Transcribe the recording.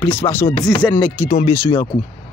Plis pase yon dizèn nèg ki tonbe sou Yankou.